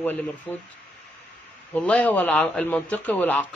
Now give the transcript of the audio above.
اللي مرفوض؟ والله هو المنطقي والعقل.